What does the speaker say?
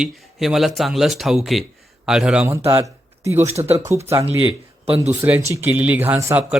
हे मला चांगलंच ठाऊक आहे. आढळराव म्हणतात, ती गोष्ट तर खूप चांगली आहे, पण दुसऱ्यांची केलेली घाण साफ.